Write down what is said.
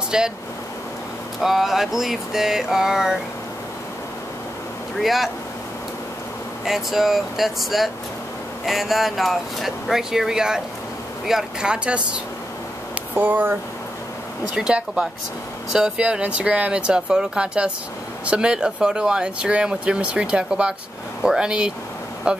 Mustad. I believe they are 3/0. And so that's that. And then right here we got a contest for Mystery Tackle Box. So if you have an Instagram, it's a photo contest. Submit a photo on Instagram with your Mystery Tackle Box or any of